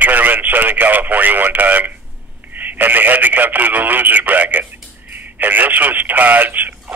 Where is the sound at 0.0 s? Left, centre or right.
Right.